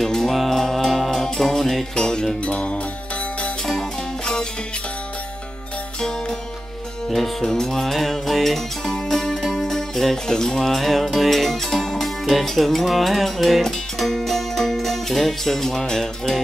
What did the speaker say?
Moi ton étonnement. Laisse-moi errer, laisse-moi errer, laisse-moi errer, laisse-moi errer.